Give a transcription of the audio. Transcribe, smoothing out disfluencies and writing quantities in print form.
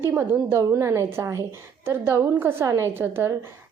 मधून दळून आणायचं आहे. तर दळून कसं आणायचं, तर